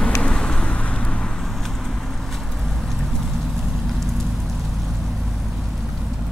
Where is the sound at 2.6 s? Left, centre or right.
Centre.